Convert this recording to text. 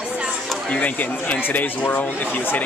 Do you think in today's world, if he was hitting